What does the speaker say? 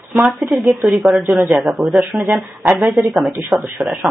Smart সিটির gate তৈরি করার জন্য জায়গা পরিদর্শনে যান অ্যাডভাইজারি কমিটির সদস্যরা।